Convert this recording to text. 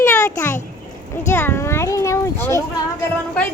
નવું થાય જો, અમારે નવું છે. હવે લુગડા હકેલવાનું કઈ.